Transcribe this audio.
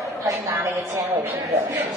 他是拿了一个尖尾皮革。